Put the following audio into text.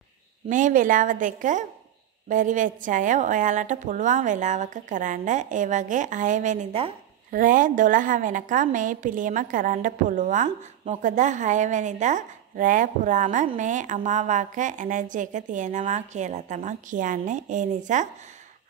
මේ වෙලාව දෙක බැරි වෙච්ච අය ඔයාලට පුළුවන් වෙලාවක කරන්න. ඒ වගේ 6 වෙනිදා රෑ 12 වෙනකම් මේ පිළියම කරන්න පුළුවන්. මොකද 6 වෙනිදා රෑ පුරාම මේ අමාවාක එනර්ජි එක තියෙනවා කියලා තමයි කියන්නේ. ඒ නිසා.